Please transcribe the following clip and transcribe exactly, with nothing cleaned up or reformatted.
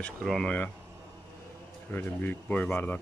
Kronoya. Şöyle büyük boy bardak.